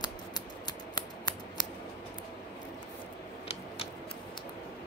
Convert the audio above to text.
(no speech)